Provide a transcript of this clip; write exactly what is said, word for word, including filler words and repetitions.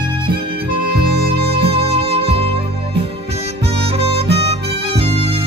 (no speech)